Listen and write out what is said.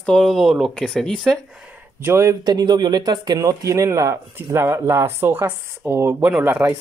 Todo lo que se dice. Yo he tenido violetas que no tienen las hojas o bueno, las raíces.